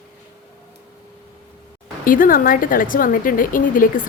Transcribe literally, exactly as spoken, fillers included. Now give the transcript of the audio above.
ഇത് നന്നായിട്ട് തിളച്ച് വന്നിട്ടുണ്ട്. ഇനി ഇതിലേക്ക്